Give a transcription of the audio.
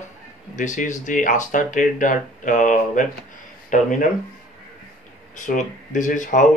This is the Aastha Trade web terminal. So this is how